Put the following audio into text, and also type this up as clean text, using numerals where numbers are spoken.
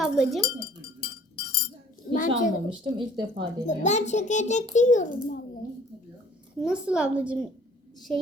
Ablacığım? Hiç almamıştım. İlk defa deniyorum. Ben çekirdek yiyorum vallahi. Nasıl ablacığım? Şey.